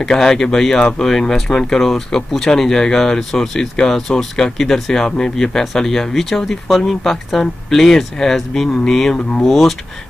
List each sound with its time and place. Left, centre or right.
0.0 s speech: centre
9.1 s speech: left
9.5 s speech: centre